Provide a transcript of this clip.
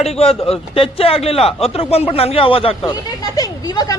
ಟಚ್ಚೇ ಆಗ್ಲಿಲ್ಲ. ಹತ್ರಕ್ಕೆ ಬಂದ್ಬಿಟ್ಟು ನನಗೆ ಆವಾಜ್ ಆಗ್ತಾವ್ರೆ. We did nothing. We were coming.